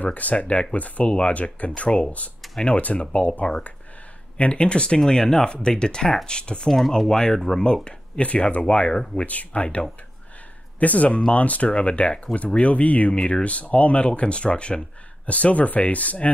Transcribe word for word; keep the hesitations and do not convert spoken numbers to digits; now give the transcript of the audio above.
Cassette deck with full logic controls. I know it's in the ballpark. And interestingly enough, they detach to form a wired remote, if you have the wire, which I don't. This is a monster of a deck with real V U meters, all metal construction, a silver face, and